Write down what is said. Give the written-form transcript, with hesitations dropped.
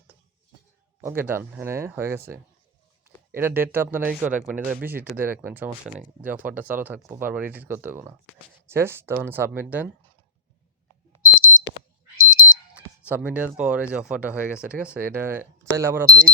ওকে ডান, এখানে হয়ে গেছে। এটা ডেটটা আপনারা এই করে রাখবেন, এটা বেশি একটু দিয়ে রাখবেন, সমস্যা নেই, যে অফারটা চালু থাকবো, বারবার এডিট করতে হবে না। শেষ, তখন সাবমিট দেন। সাবমিট দেওয়ার পর এই যে অফারটা হয়ে গেছে, ঠিক আছে। এটা চাইলে আবার আপনি।